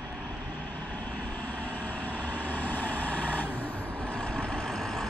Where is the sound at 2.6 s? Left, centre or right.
Left.